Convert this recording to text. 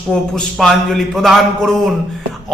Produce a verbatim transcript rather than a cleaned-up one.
পুষ্পাঞ্জলি প্রদান করুন।